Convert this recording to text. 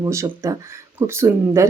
बघू शकता, खूप सुंदर.